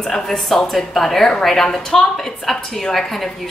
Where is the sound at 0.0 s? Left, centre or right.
Centre.